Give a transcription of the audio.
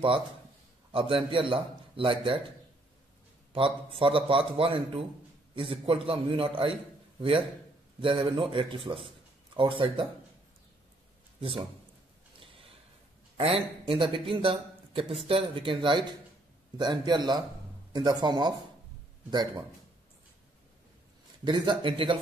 Path of the Ampere law like that. Path for the path 1 and 2 is equal to the mu naught I, where there have no electric flux outside the this one. And in the between the capacitor we can write the Ampere law in the form of that one. There is the integral.